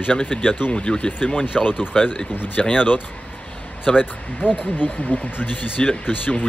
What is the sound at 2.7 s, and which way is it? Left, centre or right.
Speech, left.